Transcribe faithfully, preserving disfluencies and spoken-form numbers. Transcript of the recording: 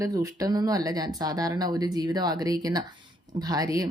ദുഷ്ടനൊന്നും അല്ല ഞാൻ. സാധാരണ ഒരു ജീവിതം ആഗ്രഹിക്കുന്ന ഭാര്യയും.